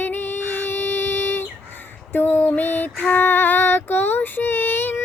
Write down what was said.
তুমি থাকো।